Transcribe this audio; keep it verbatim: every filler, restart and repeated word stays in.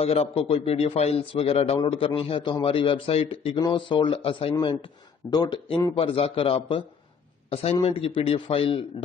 अगर आपको कोई पीडीएफ फाइल्स वगैरह डाउनलोड करनी है तो हमारी website IGNOU solved assignment dot in पर जाकर आप असाइनमेंट की पीडीएफ फाइल।